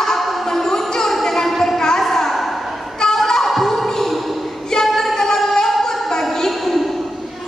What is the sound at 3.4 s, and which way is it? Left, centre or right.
Music, centre.